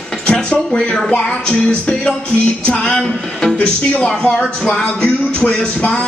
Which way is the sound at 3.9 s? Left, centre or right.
Centre.